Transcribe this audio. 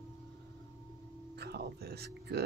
Call this good.